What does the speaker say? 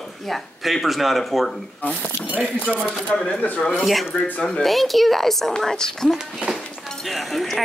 Yeah. Paper's not important. Thank you so much for coming in this early. Hope you have a great Sunday. Thank you guys so much. Come on. Yeah.